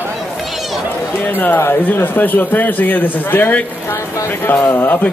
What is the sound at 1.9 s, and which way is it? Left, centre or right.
Speech, left.